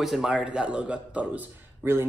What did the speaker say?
Always admired that logo. I thought it was really